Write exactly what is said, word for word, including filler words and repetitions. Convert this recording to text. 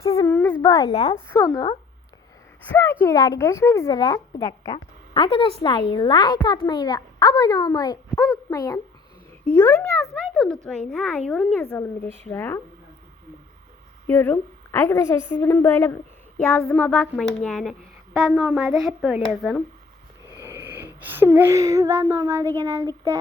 Çizimimiz böyle. Sonu. Sonraki videolarda görüşmek üzere. Bir dakika. Arkadaşlar, like atmayı ve abone olmayı unutmayın. Yorum yazmayı da unutmayın. Ha, yorum yazalım bir de şuraya. Yorum. Arkadaşlar, siz benim böyle yazdığıma bakmayın yani. Ben normalde hep böyle yazarım. Şimdi ben normalde genellikle.